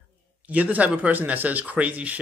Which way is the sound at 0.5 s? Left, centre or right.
Right.